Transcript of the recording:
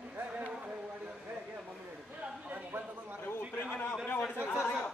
अरे वो उतरेंगे ना अपने।